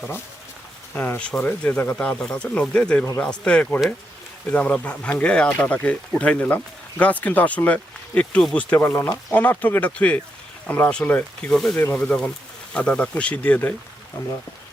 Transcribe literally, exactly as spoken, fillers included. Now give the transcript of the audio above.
তারা সরে যে জায়গাতে আদাটা আছে নখ দিয়ে যেভাবে আস্তে করে এই যে আমরা ভাঙ্গে আদাটাকে উঠাই নিলাম। গাছ কিন্তু আসলে একটু বুঝতে পারলো না, অনার্থক এটা থুয়ে আমরা আসলে কি করবে, যেভাবে যখন আদাটা কুশি দিয়ে দেয় আমরা।